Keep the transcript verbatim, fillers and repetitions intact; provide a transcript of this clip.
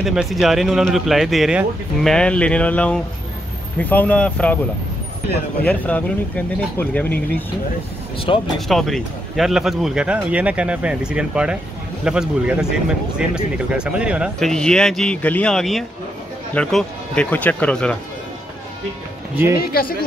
Message आ रहे हैं, उन्होंने रिप्लाई दे रहे हैं। मैं लेने वाला हूँ mi fa una fragola। यार फ्रागोला नहीं कहते ने, भूल गया मैंने English. Strawberry. Strawberry यार लफ्ज़ भूल गया था, ये ना कहना भैन दी सीरियन पढ़ है, लफ्ज़ भूल गया था, ज़हन में ज़हन में से निकल गया, समझ रहे हो ना। तो ये है जी गलियाँ आ गई हैं लड़कों, देखो चेक करो ज़रा। ये कैसे?